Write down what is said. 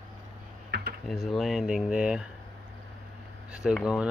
There's a landing there. Still going.